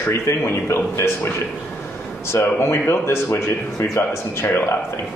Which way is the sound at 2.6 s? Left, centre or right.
Left.